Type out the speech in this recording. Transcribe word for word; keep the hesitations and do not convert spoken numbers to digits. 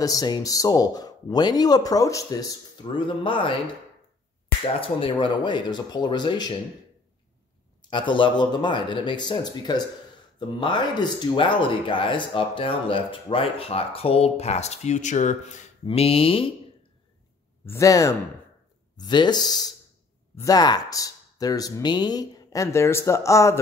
The same soul. When you approach this through the mind, that's when they run away. There's a polarization at the level of the mind. And it makes sense because the mind is duality, guys. Up, down, left, right, hot, cold, past, future, me, them, this, that. There's me and there's the other.